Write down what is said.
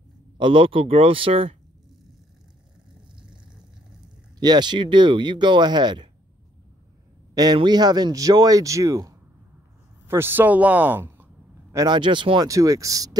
A local grocer? Yes, you do. You go ahead. And we have enjoyed you for so long. And I just want to extend.